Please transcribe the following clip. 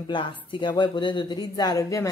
Plastica. Voi potete utilizzare ovviamente.